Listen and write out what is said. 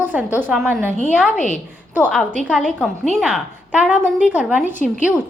સંતોષવામાં નહીં આવે તો આવતીકાલે કંપનીના તાળાબંધી કરવાની ચીમકી.